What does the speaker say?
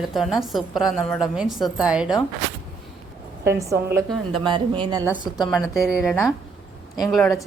எடுத்தோன்னா சூப்பராக நம்மளோட மீன் சுத்தம் ஆகிடும். ஃப்ரெண்ட்ஸ், உங்களுக்கும் இந்த மாதிரி மீனெல்லாம் சுத்தம் பண்ண தெரியலைன்னா எங்களோட.